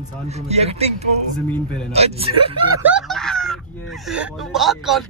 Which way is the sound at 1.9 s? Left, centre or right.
Centre.